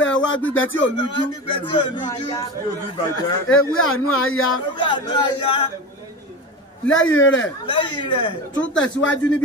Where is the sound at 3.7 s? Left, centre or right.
Left.